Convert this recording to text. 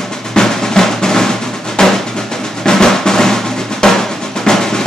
(no speech)